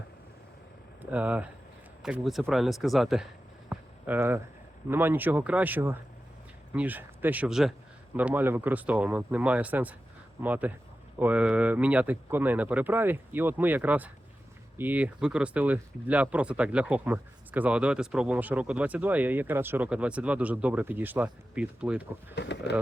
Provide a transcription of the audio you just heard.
Як би це правильно сказати, нема нічого кращого, ніж те, що вже нормально використовуємо. Немає сенс міняти коней на переправі. І от ми якраз і використали просто так, для хохми. Сказали, давайте спробуємо широко 22, і якраз широка 22 дуже добре підійшла під плитку.